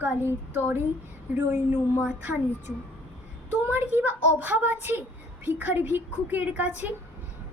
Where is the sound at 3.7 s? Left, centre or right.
Right.